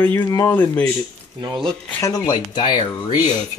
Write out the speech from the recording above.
You and Marlon made it. You know, it looked kind of like diarrhea.